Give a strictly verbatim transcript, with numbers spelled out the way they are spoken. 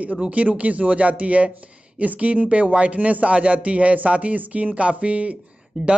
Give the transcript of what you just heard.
रूखी रूखी सी हो जाती है, स्किन पे वाइटनेस आ जाती है, साथ ही स्किन काफ़ी डल।